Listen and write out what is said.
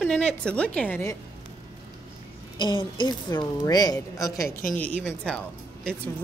Opening it to look at it, and it's red. Okay, can you even tell? It's